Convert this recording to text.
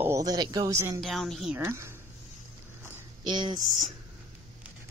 Hole that it goes in down here is